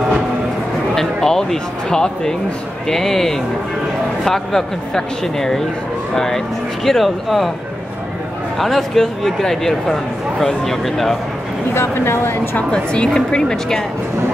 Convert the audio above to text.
And all these toppings, dang. Talk about confectionaries. All right, Skittles, oh. I don't know if Skittles would be a good idea to put on frozen yogurt though. You got vanilla and chocolate, so you can pretty much get.